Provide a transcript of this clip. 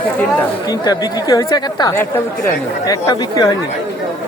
তিনটা। তিনটা বিক্রি কি হয়েছে একটা? একটা বিক্রি হয়নি। একটা বিক্রি হয়নি।